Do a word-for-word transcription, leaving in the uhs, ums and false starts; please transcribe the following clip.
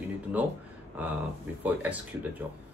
You need to know uh, before you execute the job.